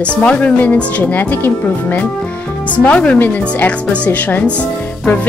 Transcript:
Small ruminants genetic improvement, small ruminants expositions,